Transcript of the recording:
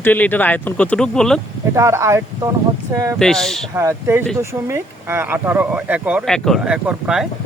এটার আয়তন কতটুকু বললেন? এটার আয়তন হচ্ছে 23। হ্যাঁ, 23.18 একর। একর। একর প্রায়।